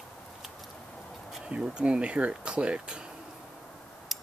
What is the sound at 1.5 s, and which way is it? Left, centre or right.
Speech, centre.